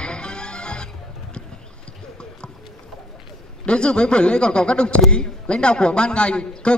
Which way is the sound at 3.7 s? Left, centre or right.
Left.